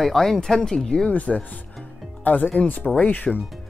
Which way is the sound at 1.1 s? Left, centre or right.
Left.